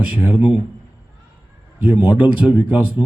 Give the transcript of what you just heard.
શહેરનું જે મોડલ છે વિકાસનું.